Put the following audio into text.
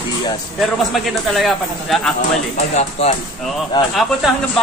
Diaz. Pero mas maganda talaga pag actual eh. Pag actual. Oo. Yan. Abot na hanggang.